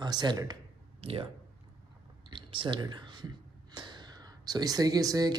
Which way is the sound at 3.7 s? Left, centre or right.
Centre.